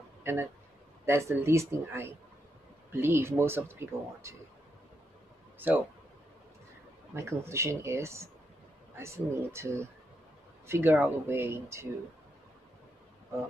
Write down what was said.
And that's the least thing I believe most of the people want to. So my conclusion is I still need to figure out a way to